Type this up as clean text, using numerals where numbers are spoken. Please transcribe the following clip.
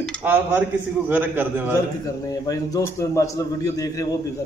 आप हर किसी को गर्क कर दें। गर्क करने हैं भाई, दोस्त माशाल्लाह वीडियो देख रहे हैं वो भी।